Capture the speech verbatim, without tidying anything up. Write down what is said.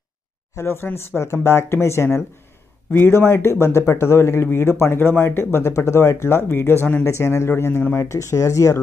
Hello friends, welcome back to my channel. വീടുമായിട്ട് ബന്ധപ്പെട്ടതോ അല്ലെങ്കിൽ വീട് പണികളുമായിട്ട് ബന്ധപ്പെട്ടതോ ആയിട്ടുള്ള വീഡിയോസാണ് എന്റെ ചാനലിലൂടെ ഞാൻ നിങ്ങളുമായിട്ട് ഷെയർ ചെയ്യാറുള്ളത്.